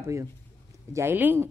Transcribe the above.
Rápido. Yailin.